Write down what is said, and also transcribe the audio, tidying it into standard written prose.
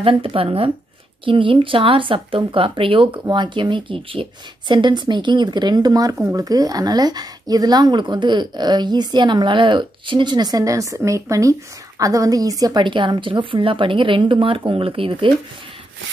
11th பாருங்கள், கின்கிம் sir சப்தம் கா பிரயோக் வாக்கியமே கீச்சியே. சென்டென்ஸ் மேக்கிங் இதுக்கு 2 மார்க் உங்களுக்கு. அதனால் இதெல்லாம் உங்களுக்கு வந்து ஈஸியாக நம்மளால் சின்ன சின்ன சென்டென்ஸ் மேக் பண்ணி அதை வந்து ஈஸியாக படிக்க ஆரம்பிச்சிருங்க. ஃபுல்லாக படிங்க, 2 மார்க் உங்களுக்கு இதுக்கு.